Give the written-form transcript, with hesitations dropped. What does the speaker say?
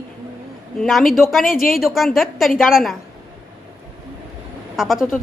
না, আমি দোকানে যেই দোকান, ধ্যাত্তারি, দাঁড়া না আপাতত।